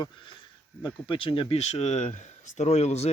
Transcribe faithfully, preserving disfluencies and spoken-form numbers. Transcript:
Накопичення більш е, старої лози.